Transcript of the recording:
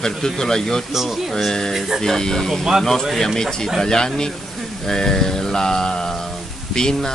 Per tutto l'aiuto dei nostri amici italiani, la Pina.